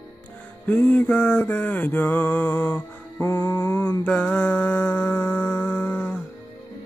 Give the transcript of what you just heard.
비가 내려온다.